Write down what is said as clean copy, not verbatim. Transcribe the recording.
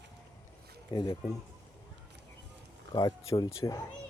এই দেখুন কাজ চলছে।